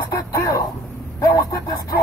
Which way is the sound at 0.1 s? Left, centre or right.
Left.